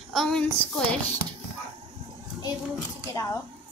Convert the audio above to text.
Owen squished, able to get out.